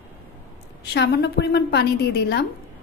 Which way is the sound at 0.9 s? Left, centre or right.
Left.